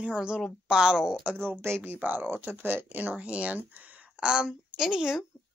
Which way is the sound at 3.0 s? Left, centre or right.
Right.